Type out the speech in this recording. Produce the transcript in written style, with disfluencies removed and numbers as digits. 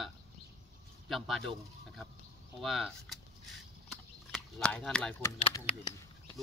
จำปาดงนะครับ เพราะว่า หลายท่านหลายคนครับคงเห็น